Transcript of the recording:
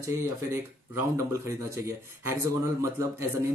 चाहिए या फिर एक राउंड डंबल खरीदना चाहिए। हेक्सागोनल मतलब as a name.